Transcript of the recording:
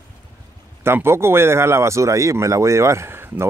Tampoco voy a dejar la basura ahí, me la voy a llevar. No.